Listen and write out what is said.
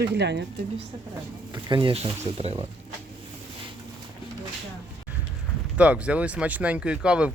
Глянь, от тобі все треба. Та, звісно, все треба. Так, взяли смачненької кави.